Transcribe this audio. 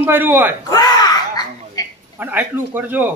કર્યું હોય અને આટલું કરજો.